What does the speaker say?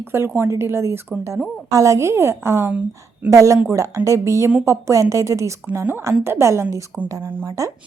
Equal క్వాంటిటీలో తీసుకుంటాను. అలాగే బెల్లం కూడా, అంటే బియ్యము పప్పు ఎంతైతే తీసుకున్నానో అంత బెల్లం తీసుకుంటాను అనమాట.